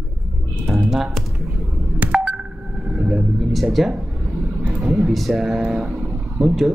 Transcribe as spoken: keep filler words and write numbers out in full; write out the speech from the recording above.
Anak. Tinggal begini saja, ini bisa muncul.